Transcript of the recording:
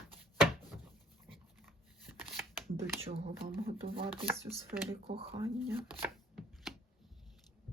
До чого вам готуватись у сфері кохання?